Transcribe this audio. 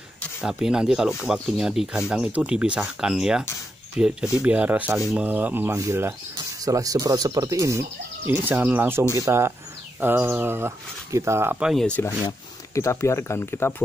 Tapi nanti kalau waktunya digantang itu dipisahkan ya. Jadi biar saling memanggil lah. Setelah semprot seperti ini jangan langsung kita apa ya istilahnya, kita biarkan, kita